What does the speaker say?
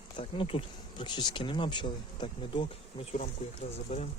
Так, ну тут практично нема пчели. Так, медок. Ми цю рамку якраз заберемо.